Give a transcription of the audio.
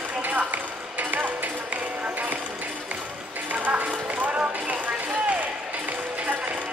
点では十分ご注意ください。また、ボールを見ていない。近くで。